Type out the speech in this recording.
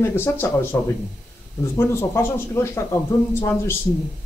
Gesetze ausfertigen. Und das Bundesverfassungsgericht hat am 25.